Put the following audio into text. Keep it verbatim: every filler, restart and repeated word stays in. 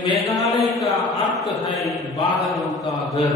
मेघालय का अर्थ है बादलों का घर।